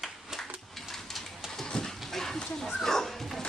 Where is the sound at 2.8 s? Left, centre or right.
Centre.